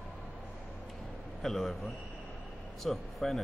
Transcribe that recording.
Hello everyone. So finally.